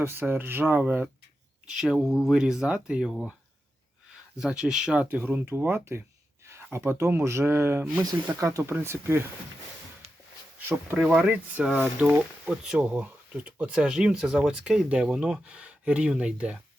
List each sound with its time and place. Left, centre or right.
0.0 s speech: right
1.7 s speech: centre
4.4 s speech: centre
5.0 s speech: right
8.4 s speech: right
10.9 s speech: centre